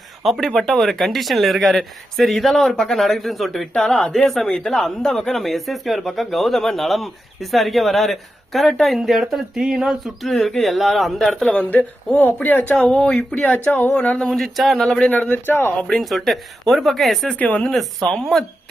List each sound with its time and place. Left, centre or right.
0.3 s speech: centre
4.4 s speech: centre
10.2 s speech: centre
11.8 s speech: left
14.3 s speech: centre
15.0 s speech: left
15.9 s speech: centre
17.3 s speech: left
17.6 s speech: centre